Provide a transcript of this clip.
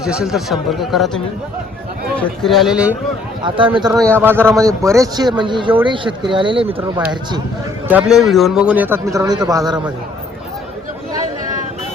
असेल तर संपर्क करा तुम्ही. शेतकरी आलेले. आता मित्रांनो, या बाजारामध्ये बरेचसे, म्हणजे जेवढे शेतकरी आलेले मित्रांनो बाहेरचे, ते आपले व्हिडिओ बघून येतात मित्रांनो इथं बाजारामध्ये.